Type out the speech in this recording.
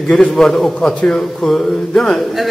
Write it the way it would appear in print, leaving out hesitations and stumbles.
Görüyoruz bu arada ok atıyor, değil mi? Evet.